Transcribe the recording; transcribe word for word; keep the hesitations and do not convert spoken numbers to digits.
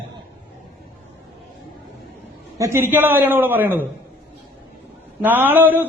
ഞാൻ ചിരിക്കാനുള്ള കാര്യമാണ് ഇവിടെ പറയണത്. നാളെ ഒരു.